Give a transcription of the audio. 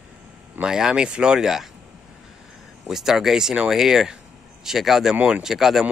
Miami, Florida. We stargazing over here. Check out the moon. Check out the moon.